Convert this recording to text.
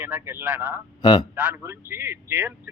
వెళ్ళానా, దాని గురించి జేమ్స్.